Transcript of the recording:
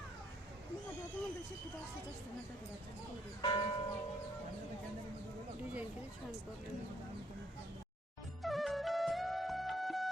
महादेव तर म्हणतो शक्यतो असंच असतं ना, दगडाचंच. डिझाईन किती छान कोरलेली.